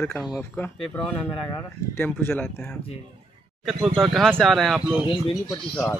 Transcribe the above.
कहाँ हुआ आपका? पेपरौन है मेरा घर। टेम्पू चलाते हैं जी। दिक्कत होता है, कहाँ से आ रहे हैं आप लोग? हम बेनीपट्टी से आ।